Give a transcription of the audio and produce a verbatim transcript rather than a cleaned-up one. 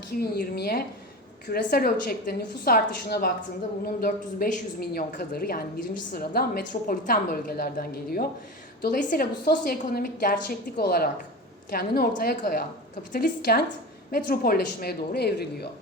iki bin yirmiye küresel ölçekte nüfus artışına baktığında bunun dört yüz beş yüz milyon kadarı, yani birinci sırada metropoliten bölgelerden geliyor. Dolayısıyla bu sosyoekonomik gerçeklik olarak kendini ortaya koyan kapitalist kent metropolleşmeye doğru evriliyor.